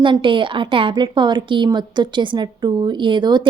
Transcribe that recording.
అంటే ఆ ట్యాబ్లెట్ పవర్కి మత్తు వచ్చేసినట్టు ఏదో.